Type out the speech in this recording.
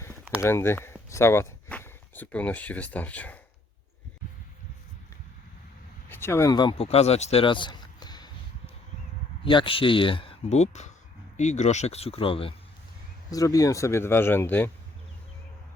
Rzędy sałat w zupełności wystarczy. Chciałem Wam pokazać teraz, jak sieje bób i groszek cukrowy. Zrobiłem sobie dwa rzędy.